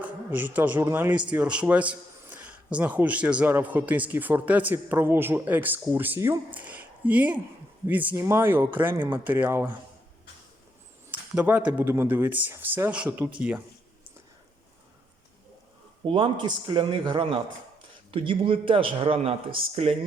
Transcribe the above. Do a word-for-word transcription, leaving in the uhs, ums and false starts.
Та журналіст Ігор Швець. Знаходжуся зараз в Хотинській фортеці, проводжу екскурсію і відзнімаю окремі матеріали. Давайте будемо дивитися все, що тут є. Уламки скляних гранат. Тоді були теж гранати скляні.